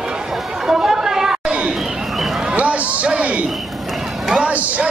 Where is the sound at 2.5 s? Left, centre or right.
Right.